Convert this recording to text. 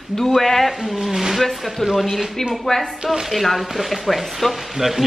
Due scatoloni, il primo questo e l'altro è questo. Dai.